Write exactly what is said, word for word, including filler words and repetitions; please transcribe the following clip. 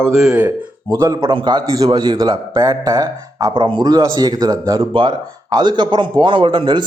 அதாவது முதல் படம் கார்த்திக் சுப்பாராஜ் இயக்கத்தில் பேட்டை, அப்புறம் முருகதாஸ் இயக்கத்தில் தர்பார், அதுக்கப்புறம் போன வருடம் நெல்சன்.